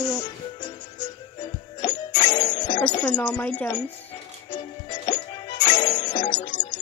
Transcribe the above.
I spend all my gems.